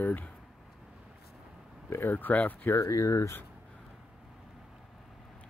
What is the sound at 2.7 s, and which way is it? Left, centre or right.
Speech, left.